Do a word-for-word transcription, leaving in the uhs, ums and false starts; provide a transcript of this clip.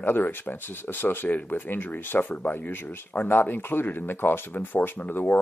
Other expenses associated with injuries suffered by users are not included in the cost of enforcement of the war.